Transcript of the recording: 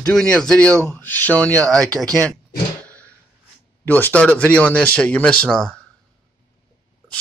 Doing you a video showing you, I can't do a startup video on this. You're missing a